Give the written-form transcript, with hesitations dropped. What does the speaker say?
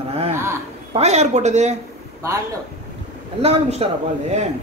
பாய் யார் போட்டது? பாலு. எல்லா வேலையும் முடிச்சிட்டாரா பாலு?